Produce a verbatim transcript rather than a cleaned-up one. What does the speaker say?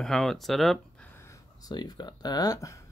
How it's set up. So you've got that.